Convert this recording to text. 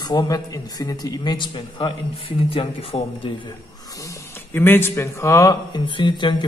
Form at infinity, image pen kha infinity ang ki form de ve. Image pen kha infinity ang ki.